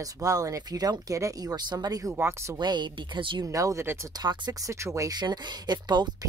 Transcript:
As well. And if you don't get it, you are somebody who walks away because you know that it's a toxic situation if both